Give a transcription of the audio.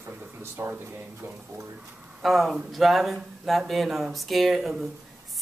From the start of the game going forward? Driving, not being scared of the